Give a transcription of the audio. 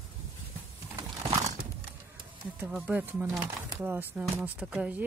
Этого Бэтмена классная у нас такая есть.